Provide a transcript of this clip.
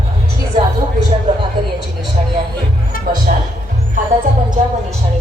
श्री जाधव भूषण प्रभाकर यांची निशाणी आहे मशाल. हाताचा पंजा व निशाणी.